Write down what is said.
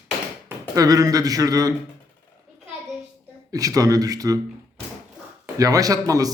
Öbürünü de düşürdün. Bir düştü. İki tane düştü. Yavaş atmalısın.